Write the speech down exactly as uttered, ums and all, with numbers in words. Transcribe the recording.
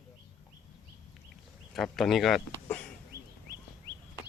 ครับตอนนี้ก็